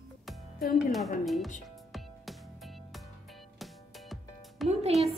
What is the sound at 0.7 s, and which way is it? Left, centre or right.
Speech, centre.